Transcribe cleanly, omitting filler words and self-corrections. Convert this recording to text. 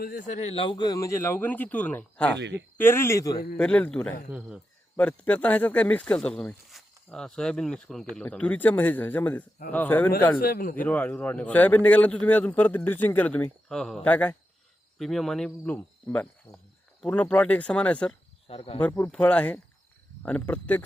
म्हणजे सर, हे म्हणजे लावगणीची तूर नाही, ही पेरलेली तूर आहे. पेरलेली तूर आहे. बरं, पेरताना ह्याच्यात काय मिक्स केलं होतं तुम्ही? सोयाबीन मिक्स करून केलं होतं. तुरीच्या मध्ये, ह्याच्यामध्ये सोयाबीन काढलं. सोयाबीन होतं. विरोळा विरोळा. सोयाबीन निघाल्यानंतर तुम्ही अजून परत ड्रिचिंग केलं तुम्ही? हो. काय काय? प्रीमियम आणि ब्लूम. बरं, पूर्ण प्लॉट एक समान आहे सर. भरपूर फळ आहे आणि प्रत्येक.